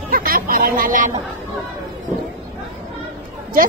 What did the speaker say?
Parang naalala. Just